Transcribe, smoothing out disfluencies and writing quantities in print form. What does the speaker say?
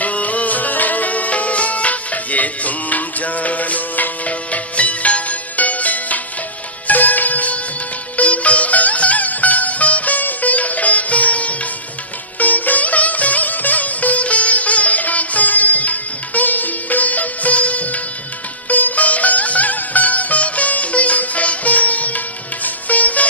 हो, ये तुम जानो।